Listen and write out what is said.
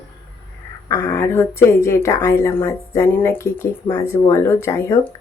আর হচ্ছে এই যে এটা আইলা মাছ, জানি না কী কী মাছ বলো, যাই হোক।